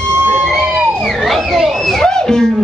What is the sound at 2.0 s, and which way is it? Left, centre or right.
Speech, centre.